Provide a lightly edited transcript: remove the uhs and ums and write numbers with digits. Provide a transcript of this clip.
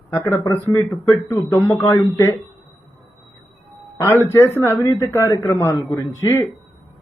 అక్కడ press meet పెట్టు దొమ్మకాయ ఉంటే. వాళ్ళు చేసిన అవినీతి కార్యక్రమాల గురించి.